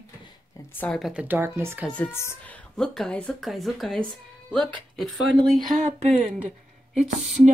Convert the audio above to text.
And sorry about the darkness because it's, look guys, look guys, look guys, look, it finally happened. It's